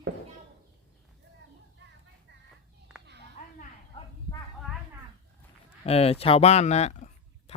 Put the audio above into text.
ชาวบ้านนะ